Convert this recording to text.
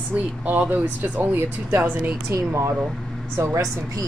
Sleet, although it's just only a 2018 model, so rest in peace.